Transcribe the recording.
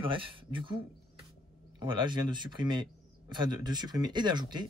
Bref, du coup, voilà, je viens de supprimer, enfin de supprimer et d'ajouter.